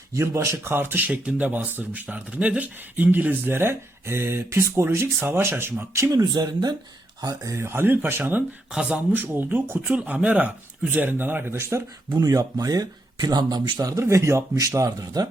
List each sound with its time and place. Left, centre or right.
0.1 s speech: right
5.9 s speech: right
7.5 s speech: right
8.7 s speech: centre
9.1 s speech: right
12.1 s speech: right
13.7 s speech: right